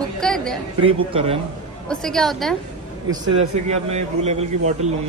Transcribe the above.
Book कर दे, pre book कर रहे हैं ना। उससे क्या होता है? इससे जैसे कि अब मैं ब्लू लेवल की बॉटल लूँगा।